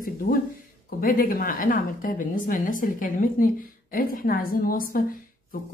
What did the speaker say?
الدهون. الكوباية دي يا جماعة أنا عملتها بالنسبة للناس اللي كلمتني قالت إحنا عايزين وصفه في.